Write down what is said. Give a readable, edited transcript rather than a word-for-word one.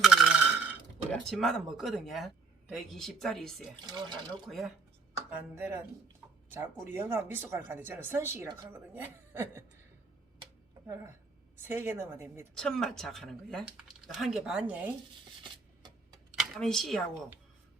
우리 아침마다 먹거든요. 120짜리 있어요. 이거 하나 넣고요. 만드는 자꾸 우리 영화 미숫가루 하는데 저는 선식이라고 하거든요. 3개 넣으면 됩니다. 천마착 하는 거예요. 한 개 반예. 비타민 C하고.